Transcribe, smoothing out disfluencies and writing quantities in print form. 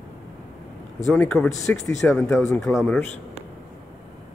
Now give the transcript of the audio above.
Has only covered 67,000 kilometers.